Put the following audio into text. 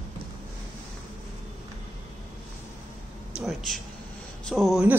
Right. So இந்த